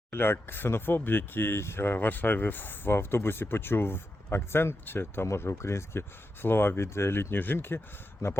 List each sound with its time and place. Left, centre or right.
0.1 s speech: left
5.2 s speech: left